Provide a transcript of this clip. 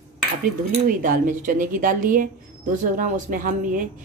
अपनी धुली हुई दाल में जो चने की दाल ली है 200 ग्राम, उसमें हम ये